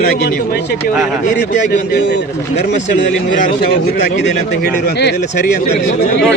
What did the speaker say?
ನೀವು ಈ ರೀತಿಯಾಗಿ ಒಂದು ಧರ್ಮಸ್ಥಳದಲ್ಲಿ ನೂರಾರು ಶವ ಹೂತಾಕಿದ್ದೇನೆ ಅಂತ ಹೇಳಿರುವಂತದ್ದೆಲ್ಲ ಸರಿ ಅಂತ ಅನ್ಸುತ್ತೆ?